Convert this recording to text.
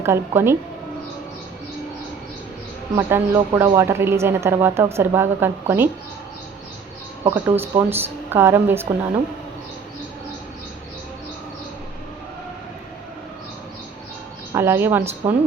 కలుపుకొని మటన్లో కూడా వాటర్ రిలీజ్ అయిన తర్వాత ఒకసారి బాగా కలుపుకొని ఒక 2 స్పూన్స్ కారం వేసుకున్నాను. అలాగే 1 స్పూన్.